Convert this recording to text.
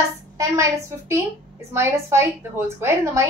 10 minus 15 is minus 5 the whole square. இந்த.